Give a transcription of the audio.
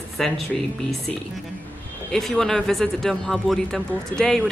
Century BC. If you want to visit the Mahabodhi Temple today, you would